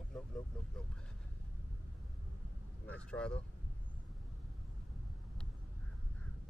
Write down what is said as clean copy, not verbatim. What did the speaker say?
Nope, nope, nope, nope. Nice try though.